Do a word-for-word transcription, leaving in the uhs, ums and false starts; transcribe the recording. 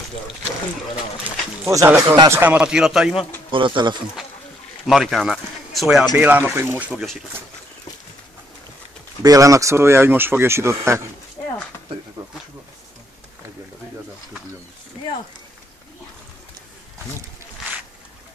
Hozzátok a táskámat, irataimat. Hol a telefon? Marikánál. Szóljál Bélának, hogy most foglyosították. Bélának szóljál, hogy most foglyosították. Ja. Tegyétek be a kocsiba. Egy ember vigyázán, közüljön vissza. Ja.